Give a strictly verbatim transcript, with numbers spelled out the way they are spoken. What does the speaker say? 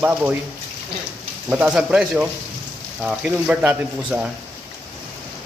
Baboy, mataas ang presyo, uh, kinonvert natin po sa